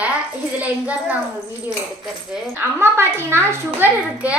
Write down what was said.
இதுல எங்க இருந்து அவங்க வீடியோ எடுக்கிறது? அம்மா பாத்தீங்கன்னா சுகர் இருக்கு.